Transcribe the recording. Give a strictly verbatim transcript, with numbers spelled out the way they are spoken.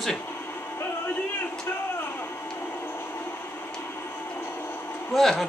Is he? ¡Allí está! Where? I